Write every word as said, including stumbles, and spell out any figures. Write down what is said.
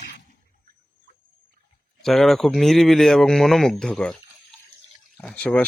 জায়গাটা খুব নিরিবিলি এবং মনোমুগ্ধকর। আশেপাশে।